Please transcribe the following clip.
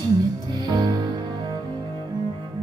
めて。